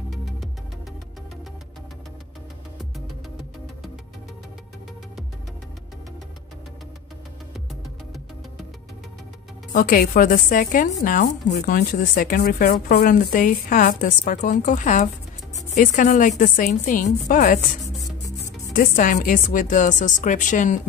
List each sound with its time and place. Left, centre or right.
0.1 s music: centre
9.7 s a woman's voice: left